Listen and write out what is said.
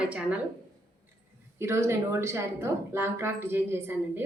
My channel. ఈరోజు నేను old శారీతో long frock design చేశానండి.